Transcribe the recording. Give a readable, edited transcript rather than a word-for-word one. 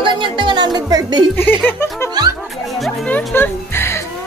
Ganyan tayo 100 birthday.